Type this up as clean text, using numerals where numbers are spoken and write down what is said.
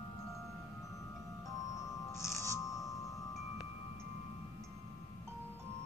(no speech)